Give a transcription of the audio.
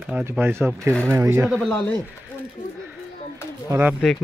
आज भाई साहब खेल रहे हैं भैया। तो बुला ले। और आप देख।